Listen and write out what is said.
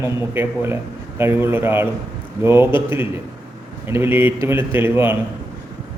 മമ്മൂക്കയെ പോലെ കഴിവുള്ള ഒരാളും ലോകത്തിലില്ല. അതിന്റെ ഏറ്റവും വലിയ തെളിവാണ്.